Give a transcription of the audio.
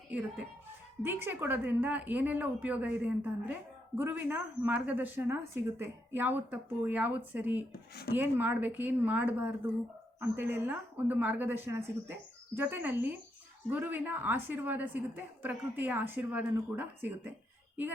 ಇರುತ್ತೆ. ದೀಕ್ಷೆ ಕೊಡೋದ್ರಿಂದ ಏನೆಲ್ಲ ಉಪಯೋಗ ಇದೆ ಅಂತ ಅಂದರೆ, ಗುರುವಿನ ಮಾರ್ಗದರ್ಶನ ಸಿಗುತ್ತೆ. ಯಾವುದು ತಪ್ಪು, ಯಾವುದು ಸರಿ, ಏನು ಮಾಡಬೇಕು, ಏನು ಮಾಡಬಾರ್ದು ಅಂತೇಳೆಲ್ಲ ಒಂದು ಮಾರ್ಗದರ್ಶನ ಸಿಗುತ್ತೆ. ಜೊತೆಯಲ್ಲಿ ಗುರುವಿನ ಆಶೀರ್ವಾದ ಸಿಗುತ್ತೆ, ಪ್ರಕೃತಿಯ ಆಶೀರ್ವಾದನೂ ಕೂಡ ಸಿಗುತ್ತೆ. ಈಗ.